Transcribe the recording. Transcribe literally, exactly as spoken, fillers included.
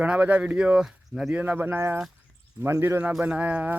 ઘણા બધા વિડીયો નદીઓના બનાવ્યા, મંદિરોના બનાવ્યા.